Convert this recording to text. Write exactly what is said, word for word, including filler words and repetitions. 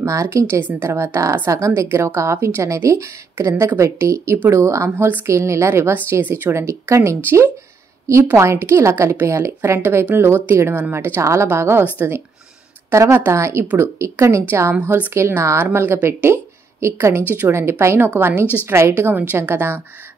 Marking చేసిన తర్వాత సగం దగ్గర ఒక హాఫ్ ఇంచ్ అనేది క్రిందకు పెట్టి ఇప్పుడు ఆర్మ్ హోల్ స్కేల్ని ఇలా రివర్స్ చేసి చూడండి, ఇక్కడి నుంచి ఈ పాయింట్కి ఇలా కలిపేయాలి. ఫ్రంట్ వైపున లోతు తీయడం అనమాట, చాలా బాగా వస్తుంది. తర్వాత ఇప్పుడు ఇక్కడి నుంచి arm hole scale నార్మల్గా పెట్టి ఇక్కడి నుంచి చూడండి, పైన ఒక వన్ ఇంచ్ స్ట్రైట్గా ఉంచాం కదా,